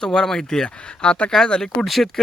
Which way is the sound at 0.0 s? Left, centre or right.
Centre.